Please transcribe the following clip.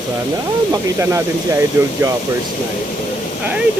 Sana makita natin si Idol Japer Sniper. Idol.